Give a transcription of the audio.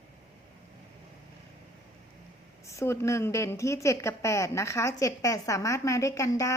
สูตร 1 เด่นที่ 7 กับ 8 นะคะ 7 8 สามารถมาด้วยกันได้